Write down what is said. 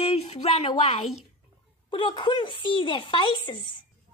Ran away, but I couldn't see their faces.